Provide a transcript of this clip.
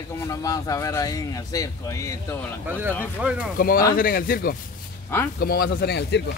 ¿Cómo nos vamos a ver ahí en el circo? Ahí todo la cosa. ¿Vas a ir al circo hoy, no? ¿Cómo vas a hacer en el circo? ¿Ah? ¿Cómo vas a hacer en el circo?